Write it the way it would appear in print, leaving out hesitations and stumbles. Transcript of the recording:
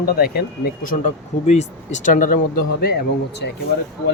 দেখেন, নেক পোর্শনটা খুবই স্ট্যান্ডার্ডের মধ্যে হবে এবং হচ্ছে একেবারে।